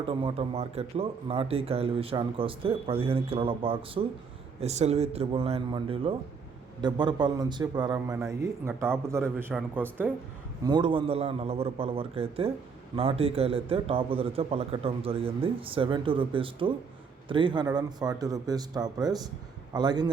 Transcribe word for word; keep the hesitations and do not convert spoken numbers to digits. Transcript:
Tomato మార్కెట్లో నాటికాయల విషయానికి వస్తే పదిహేను కిలోల box SLV triple nine మండీలో డెబ్బై రూపాయల నుంచి ప్రారంభమైనాయి. ఇంకా టాప్ ధర విషయానికి వస్తే మూడు వందల నలభై రూపాయల వరకు అయితే నాటికాయలు అయితే టాప్ ధర అయితే పలకటం జరిగింది. Seventy rupees to three hundred and forty rupees top price. అలాగే.